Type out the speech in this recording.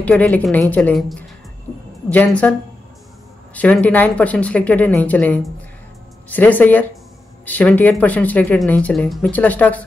है लेकिन नहीं चले। जेनसन 79% सिलेक्टेड है, नहीं चले। श्रेयस अय्यर 78% सिलेक्टेड, नहीं चले। Mitchell Starc.